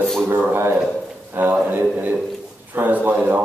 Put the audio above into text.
We've ever had, and it translated.